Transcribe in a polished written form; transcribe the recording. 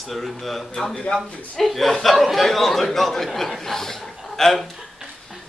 They're in And the Andes. Yeah, okay, that'll do, that'll do.